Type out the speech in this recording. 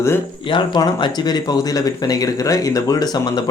யாழ்ப்பாணம் அச்சுவேலி பகுதியில் விற்பனைக்கு இருக்கிற இந்த வீடு சம்பந்தப்பட்ட.